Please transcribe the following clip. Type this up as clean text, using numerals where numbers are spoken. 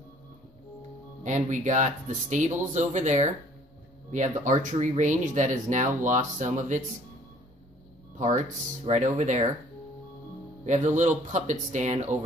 And we got the stables over there. We have the archery range that has now lost some of its parts right over there. We have the little puppet stand over.